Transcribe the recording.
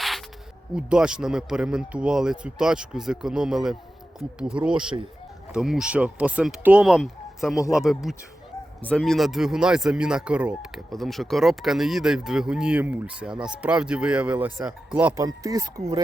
Удачно ми поремонтували цю тачку, зекономили купу грошей, тому що по симптомам це могла би бути заміна двигуна і заміна коробки, тому що коробка не їде і в двигуні емульсія. А насправді виявилося клапан тиску в.